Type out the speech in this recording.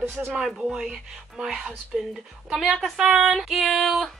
This is my boy, my husband, Tomioka-san. You.